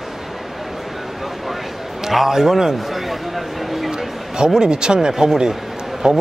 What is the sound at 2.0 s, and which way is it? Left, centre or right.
Speech, centre.